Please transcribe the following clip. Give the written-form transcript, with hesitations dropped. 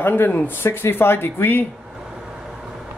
165 degree.